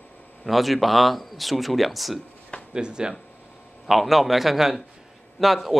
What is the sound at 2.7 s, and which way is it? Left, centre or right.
Speech, centre.